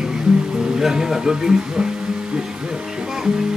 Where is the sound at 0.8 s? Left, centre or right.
Centre.